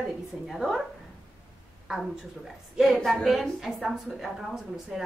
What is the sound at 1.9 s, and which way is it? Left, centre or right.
A woman's voice, centre.